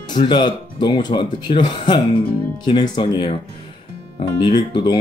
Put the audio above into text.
둘 다 너무 저한테 필요한 기능성이에요. 미백도 너무